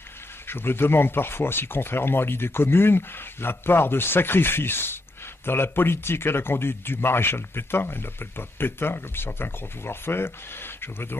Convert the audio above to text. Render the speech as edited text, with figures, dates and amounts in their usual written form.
Je me demande parfois si, contrairement à l'idée commune, la part de sacrifice dans la politique et la conduite du maréchal Pétain, il ne l'appelle pas Pétain comme certains croient pouvoir faire, je me demande